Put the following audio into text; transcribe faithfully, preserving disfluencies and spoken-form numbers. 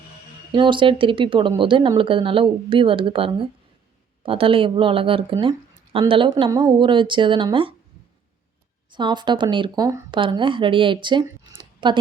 இன்னொரு சைடு திருப்பி போடும்போது நம்மளுக்கு அது நல்லா உப்பி வருது பாருங்கள். பார்த்தாலே எவ்வளோ அழகாக இருக்குன்னு. அந்தளவுக்கு நம்ம ஊற வச்சு அதை நம்ம சாஃப்டாக பண்ணியிருக்கோம் பாருங்கள். ரெடி ஆயிடுச்சு.